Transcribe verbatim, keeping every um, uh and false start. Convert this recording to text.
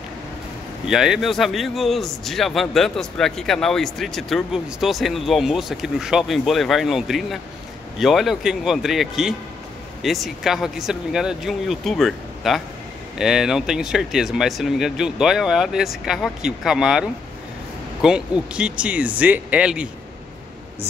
E aí, meus amigos, Djavan Dantas por aqui, canal Street Turbo. Estou saindo do almoço aqui no Shopping Boulevard em Londrina. E olha o que eu encontrei aqui. Esse carro aqui, se não me engano, é de um youtuber, tá? É, não tenho certeza, mas se não me engano, de um... Dá uma olhada nesse carro aqui, o Camaro, com o kit Z L.